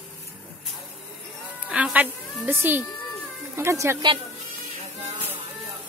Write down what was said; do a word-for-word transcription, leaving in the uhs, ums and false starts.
Angkat besi, angkat jaket.